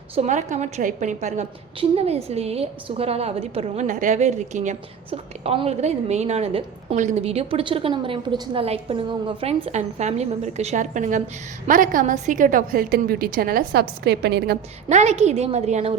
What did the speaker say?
So மறக்காமல் try பண்ணி பாருங்கள். சின்ன வயசுலேயே சுகரால் அவதிப்படுறவங்க நிறையா பேர் இருக்கீங்க. ஸோ அவங்களுக்கு தான் இது மெயினானது. உங்களுக்கு இந்த வீடியோ பிடிச்சிருக்க நம்பரையும் பிடிச்சிருந்தா லைக் பண்ணுங்கள். உங்கள் friends and family மெம்பருக்கு share பண்ணுங்கள். மறக்காமல் secret of health and beauty சேனலை சப்ஸ்கிரைப் பண்ணிடுங்க. நாளைக்கு இதே மாதிரியான ஒரு